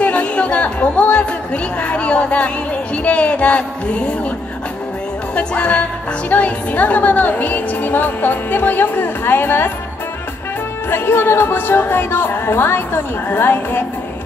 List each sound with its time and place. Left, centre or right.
0.0 s a woman's voice: left
5.3 s speech: centre; by 9.7 s left
10.9 s speech: left